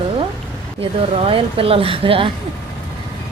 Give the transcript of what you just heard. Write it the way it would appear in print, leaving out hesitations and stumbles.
ఏదో రాయల్ పిల్లలాగా.